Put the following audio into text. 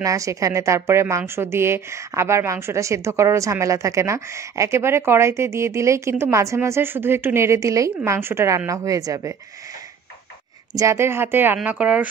না সেখানে, তারপরে মাংস দিয়ে আবার মাংসটা সেদ্ধ করারও ঝামেলা থাকে না। একেবারে কড়াইতে দিয়ে দিলেই কিন্তু মাঝে মাঝে শুধু একটু নেড়ে দিলেই মাংসটা রান্না হয়ে যাবে। যাদের হাতে রান্না করার